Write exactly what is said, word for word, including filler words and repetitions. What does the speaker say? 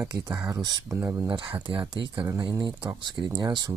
Kita harus benar-benar hati-hati karena ini touchscreen-nya sudah.